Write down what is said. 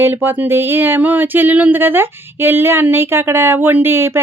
వెళ్ళిపోతుంది. ఏమో చెల్లెలు ఉంది కదా, వెళ్ళి అన్నయ్యకి అక్కడ వండి.